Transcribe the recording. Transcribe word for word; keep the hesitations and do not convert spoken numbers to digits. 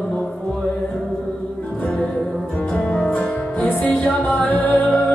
No vuelve. Y si llama él.